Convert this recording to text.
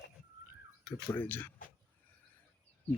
তারপরে এই যে।